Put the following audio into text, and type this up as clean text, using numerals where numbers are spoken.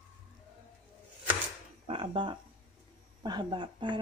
Pahaba, pahaba, para.